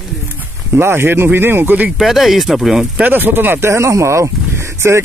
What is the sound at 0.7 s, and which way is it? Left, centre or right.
Speech, right.